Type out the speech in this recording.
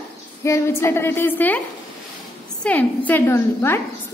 Here which letter it is there? Same, Z only, but